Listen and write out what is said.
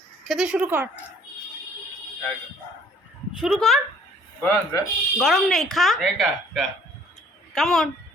খেতে শুরু কর, শুরু কর। গরম নেই, খা। কেমন?